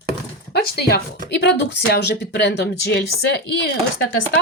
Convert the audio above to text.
Бачите, як? І продукція вже під брендом GL все, і ось таке.